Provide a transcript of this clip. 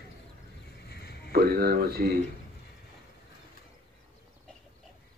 परिणामाची.